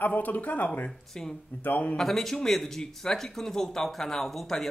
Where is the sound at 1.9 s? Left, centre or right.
Centre.